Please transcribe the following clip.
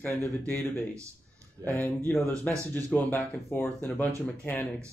Kind of a database. Yeah. And, you know, there's messages going back and forth and a bunch of mechanics.